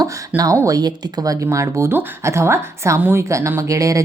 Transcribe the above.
ನಾವು ವೈಯಕ್ತಿಕವಾಗಿ ಮಾಡ್ಬೋದು ಅಥವಾ ಸಾಮೂಹಿಕ ನಮ್ಮ ಗೆಳೆಯರ.